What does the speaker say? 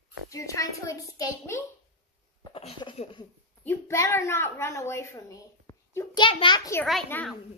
You're trying to escape me? You better not run away from me. You get back here right now.